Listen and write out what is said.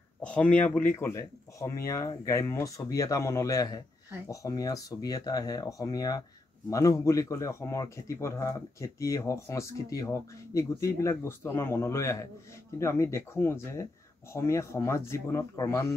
অসমীয়া বুলি ক'লে অসমীয়া গ্ৰাম্য ছবি এটা মনলৈ আহে, অসমীয়া ছবি এটা আহে। অসমীয়া মানুহ বুলি ক'লে অসমৰ খেতি পথাৰ, খেতি হওক, সংস্কৃতি হওক, এই গোটেইবিলাক বস্তু আমাৰ মনলৈ আহে। কিন্তু আমি দেখোঁ যে অসমীয়া সমাজ জীৱনত ক্ৰমান্বয়ে।